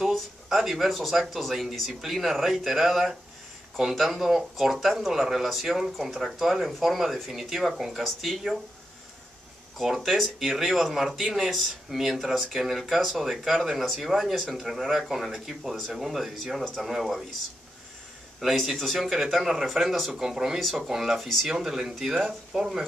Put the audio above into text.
A diversos actos de indisciplina reiterada, cortando la relación contractual en forma definitiva con Castillo, Cortés y Rivas Martínez, mientras que en el caso de Cárdenas Ibáñez entrenará con el equipo de segunda división hasta nuevo aviso. La institución queretana refrenda su compromiso con la afición de la entidad por